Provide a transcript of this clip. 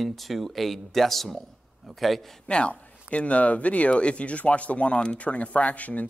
Into a decimal, okay? Now, in the video, if you just watch the one on turning a fraction